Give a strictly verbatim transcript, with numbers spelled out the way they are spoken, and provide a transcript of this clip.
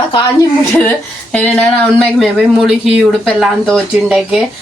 காஞ்சி முடியுது. என்னன்னா நான் உண்மைக்குமே போய் மூழ்கி உடுப்பெல்லாம் துவச்சுண்டைக்கு.